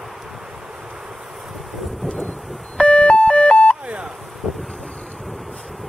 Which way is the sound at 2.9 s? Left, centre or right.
Left.